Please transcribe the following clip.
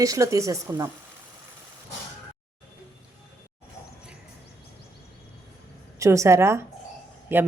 డిష్లో తీసేసుకుందాం. చూసారా?